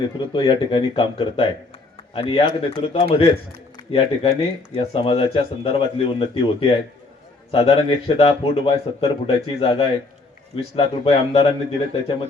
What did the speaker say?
नेतृत्व या ठिकाणी काम करत आहे आणि या नेतृत्वामध्येच या ठिकाणी या समाजाच्या संदर्भातली उन्नती होती आहे. साधारण 110 फूट बाय 70 फुटाची जागा आहे. 20 लाख रुपये आमदारांनी दिले, त्याच्यामध्ये.